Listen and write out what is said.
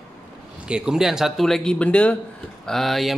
Okey, kemudian satu lagi benda yang